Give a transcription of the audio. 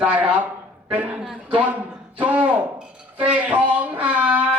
ได้ครับ เป็นกลโชว์เสกของหา